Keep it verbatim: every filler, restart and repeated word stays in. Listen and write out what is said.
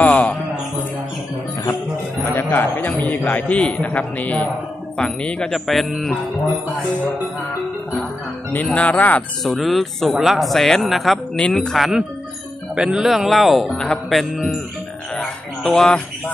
นะครับบรรยากาศก็ยังมีอีกหลายที่นะครับนี่ฝั่งนี้ก็จะเป็น นินนาราชสุลสุรเสนนะครับนินขัน เป็นเรื่องเล่านะครับเป็น ตัว